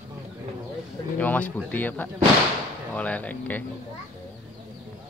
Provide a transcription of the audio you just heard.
Ini Mas Budi ya, Pak. Oleh leke.